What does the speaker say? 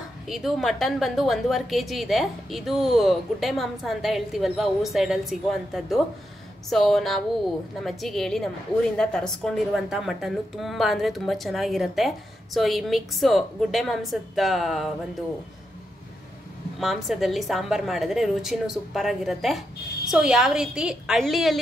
ಇದು ಮಟನ್ ಬಂದು 1.5 kg ಇದೆ. ಇದು ಗುಡ್ಡೆ ಮಾಂಸ ಅಂತ ಹೇಳ್ತೀವಲ್ವ, ಊರ್ ಸೈಡಲ್ಲಿ ಸಿಗೋ ಅಂಥದ್ದು. ಸೊ ನಾವು ನಮ್ಮ ಅಜ್ಜಿಗೆ ಹೇಳಿ ನಮ್ಮ ಊರಿಂದ ತರಿಸ್ಕೊಂಡಿರುವಂಥ ಮಟನ್ನು ತುಂಬ ಅಂದರೆ ತುಂಬ ಚೆನ್ನಾಗಿರುತ್ತೆ. ಸೊ ಈ ಮಿಕ್ಸು ಗುಡ್ಡೆ ಮಾಂಸದ ಒಂದು ಮಾಂಸದಲ್ಲಿ ಸಾಂಬಾರು ಮಾಡಿದ್ರೆ ರುಚಿನೂ ಸೂಪರಾಗಿರುತ್ತೆ. ಸೊ ಯಾವ ರೀತಿ ಹಳ್ಳಿಯಲ್ಲಿ.